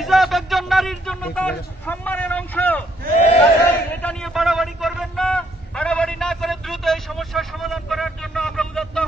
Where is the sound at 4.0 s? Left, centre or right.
Centre.